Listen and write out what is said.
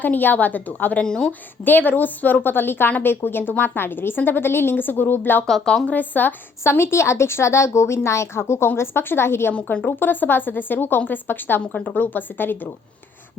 ಶ್ಲಾಘನೀಯವಾದದ್ದು. ಅವರನ್ನು ದೇವರು ಸ್ವರೂಪದಲ್ಲಿ ಕಾಣಬೇಕು ಎಂದು ಮಾತನಾಡಿದರು. ಈ ಸಂದರ್ಭದಲ್ಲಿ ಲಿಂಗಸಗೂರು ಬ್ಲಾಕ್ ಕಾಂಗ್ರೆಸ್ ಸಮಿತಿ ಅಧ್ಯಕ್ಷರಾದ ಗೋವಿಂದ್ ನಾಯಕ್ ಹಾಗೂ ಕಾಂಗ್ರೆಸ್ ಪಕ್ಷದ ಹಿರಿಯ ಮುಖಂಡರು, ಪುರಸಭಾ ಸದಸ್ಯರು, ಕಾಂಗ್ರೆಸ್ ಪಕ್ಷದ ಮುಖಂಡರುಗಳು ಉಪಸ್ಥಿತರಿದ್ದರು.